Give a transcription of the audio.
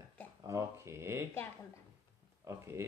Da. Ok. Gata. Ok.